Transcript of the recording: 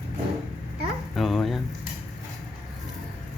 Ito? Oo, yan.